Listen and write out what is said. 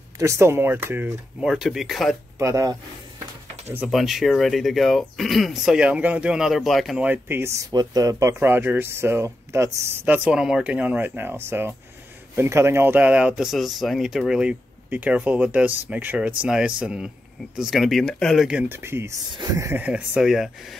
There's still more to be cut, but there's a bunch here ready to go. So yeah, I'm gonna do another black and white piece with the Buck Rogers. So that's what I'm working on right now. So been cutting all that out. I need to really be careful with this, make sure it's nice, and this is gonna be an elegant piece. So yeah.